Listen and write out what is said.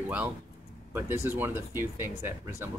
Well, but this is one of the few things that resembles.